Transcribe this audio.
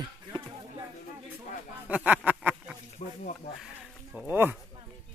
โอ้